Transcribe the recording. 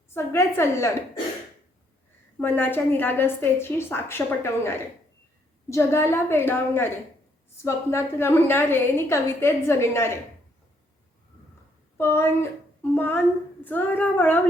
सगळेच अल्लड, मनाच्या निरागसतेची साक्ष पटवणारे, जगाला वेडावणारे, स्वप्नात रमणारे आणि कवितेत जगणारे. पण मान जरा वळवली.